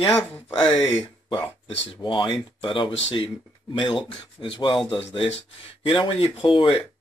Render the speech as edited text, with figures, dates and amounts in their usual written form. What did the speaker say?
You have a, well, this is wine, but obviously milk as well does this. You know when you pour it